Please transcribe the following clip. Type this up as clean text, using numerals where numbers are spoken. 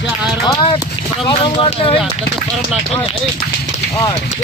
आएर श्रमदान गर्दाखेरि हामीलाई त शरम लाग्छ नि है।